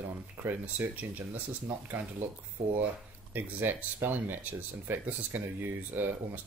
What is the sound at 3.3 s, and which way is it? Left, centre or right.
Speech, right.